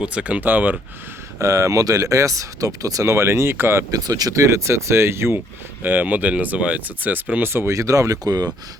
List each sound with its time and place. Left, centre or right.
0.0 s speech: centre
1.4 s speech: right
3.9 s speech: right
5.8 s speech: right